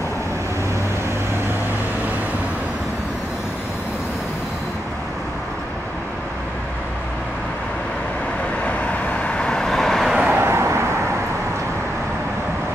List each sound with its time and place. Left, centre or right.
9.4 s vehicle: centre
10.1 s vehicle: centre
10.4 s vehicle: right